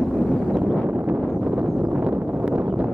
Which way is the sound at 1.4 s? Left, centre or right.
Right.